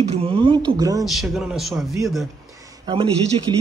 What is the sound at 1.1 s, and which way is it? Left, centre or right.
Speech, centre.